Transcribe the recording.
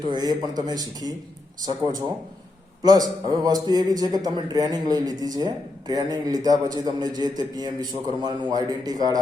તો એ પણ તમે શીખી શકો છો. પ્લસ હવે વસ્તુ એવી છે કે તમે ટ્રેનિંગ લઈ લીધી છે. ટ્રેનિંગ લીધા પછી તમને જે તે પીએમ વિશ્વકર્માનું આઈડેન્ટિટી કાર્ડ.